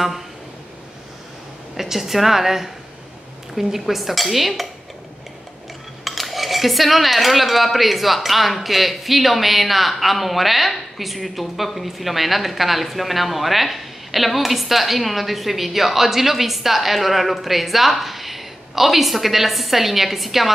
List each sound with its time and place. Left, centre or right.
1.8 s a woman's voice: centre
3.5 s dishes: centre
6.0 s dishes: centre